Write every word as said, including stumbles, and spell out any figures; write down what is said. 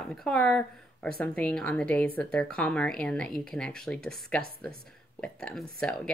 In the car or something on the days that they're calmer and that you can actually discuss this with them. So again,